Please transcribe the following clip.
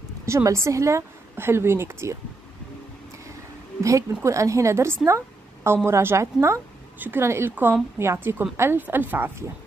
جمل سهلة وحلوين كتير. بهيك بنكون أنهينا درسنا أو مراجعتنا. شكرا لكم ويعطيكم ألف ألف عافية.